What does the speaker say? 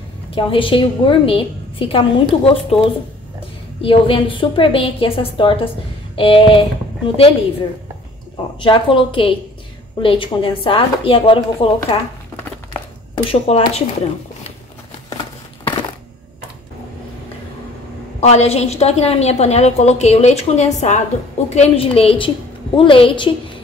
Que é um recheio gourmet, fica muito gostoso. E eu vendo super bem aqui essas tortas no delivery. Ó, já coloquei o leite condensado e agora eu vou colocar o chocolate branco. Olha, gente, então aqui na minha panela eu coloquei o leite condensado, o creme de leite, o leite.